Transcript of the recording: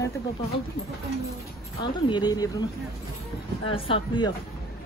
Nerede baba, aldın mı? Aldın mı yeleğini Ebru'nun? Ha, saklıyor.